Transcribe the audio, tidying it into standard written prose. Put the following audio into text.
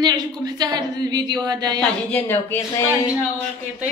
يعجبكم حتى هذا الفيديو هدايا. الطاجين ديالنا وكيطيب. الطاجين هو كيطيب.